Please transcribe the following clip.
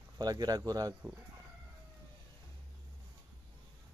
Apalagi ragu-ragu.